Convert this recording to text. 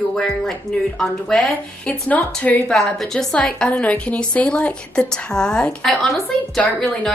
You're wearing like nude underwear. It's not too bad, but just like, I don't know, can you see like the tag? I honestly don't really know.